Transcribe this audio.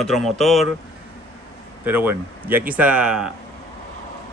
Otro motor. Pero bueno, y aquí está.